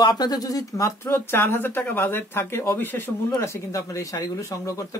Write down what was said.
আপনাদের যদি মাত্র 4000 টাকা বাজেট থাকে, অবিশ্বাস্য মূল্য রাশি কিন্তু আপনারা এই শাড়িগুলো সংগ্রহ করতে।